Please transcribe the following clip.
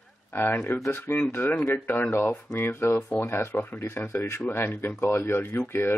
And if the screen doesn't get turned off, means the phone has proximity sensor issue and you can call your UCare.